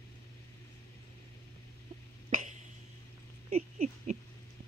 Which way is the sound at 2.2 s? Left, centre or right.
Right.